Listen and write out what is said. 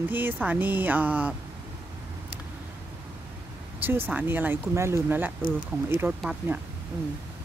ที่สถานี ชื่อสถานีอะไรคุณแม่ลืมแล้วแหละของไอ้รถบัสเนี่ย